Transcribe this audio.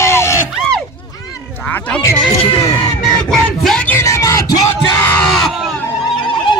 Kwenzekile madoda.